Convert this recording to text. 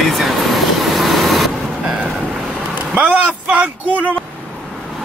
Ma vaffanculo!